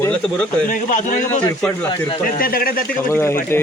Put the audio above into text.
बरोबर. त्या दगडात जाते का? बघा इथे.